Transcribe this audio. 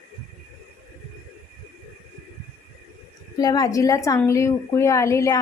आपल्या भाजीला चांगली उकळी आलेली.